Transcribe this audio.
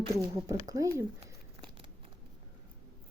Другу приклеїмо.